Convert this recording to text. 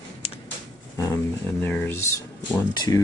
And there's 1, 2,